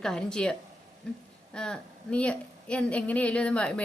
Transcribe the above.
കാര്യം ചെയ്യുക, നീ എങ്ങനെയായാലും അത്.